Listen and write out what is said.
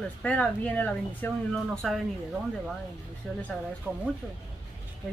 Espera, viene la bendición y uno no sabe ni de dónde va. Y yo les agradezco mucho. Que